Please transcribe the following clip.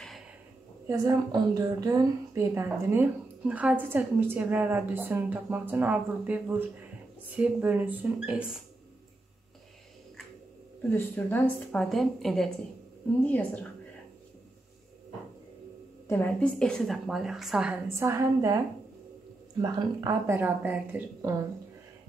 Yazıram 14-ün B bəndini. Xarici çəkilmiş çevrənin radiusunu tapmaq üçün A vur B vur C bölünsün S bu düsturdan istifadə edəcəyik. İndi yazırıq. Deməli, biz S-i tapmalıyıq, sahəni. Sahəni də, baxın, A bərabərdir 10.